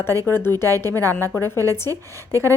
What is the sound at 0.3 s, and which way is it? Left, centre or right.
A woman's voice, left.